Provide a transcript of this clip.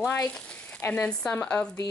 Like, and then some of the